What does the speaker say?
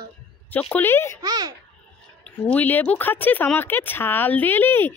চোখ খুলি? হ্যাঁ। তুই লেবু খাচ্ছিস, আমাকে ছাল দিলি।